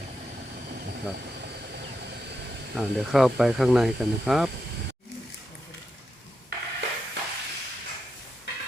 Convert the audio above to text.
นะครับ เดี๋ยวเข้าไปข้างในกันนะครับ